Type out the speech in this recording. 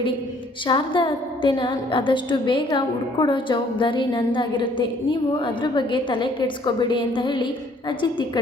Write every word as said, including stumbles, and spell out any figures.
ಶಾರದಾ ಅತ್ತೆನ ಆದಷ್ಟು ಬೇಗ ಹುಡ್ಕೊಡೋ ಜವಾಬ್ದಾರಿ ನಂದಾಗಿರುತ್ತೆ, ನೀವು ಅದ್ರ ಬಗ್ಗೆ ತಲೆ ಕೆಡಿಸ್ಕೋಬೇಡಿ ಅಂತ ಹೇಳಿ ಅಜಿತ್ ಈ ಕಡೆ.